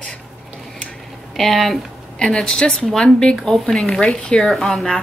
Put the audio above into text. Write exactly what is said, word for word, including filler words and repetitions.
And, and it's just one big opening right here on that.